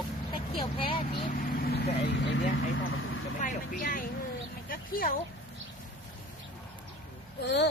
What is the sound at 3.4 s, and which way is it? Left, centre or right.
Speech, left.